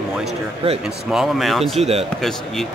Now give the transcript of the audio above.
Moisture in small amounts. You can do that. Because